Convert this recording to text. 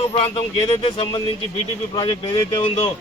ప్రాంతంకి ఏదైతే సంబంధించి BTP project ఏదైతే ఉందో.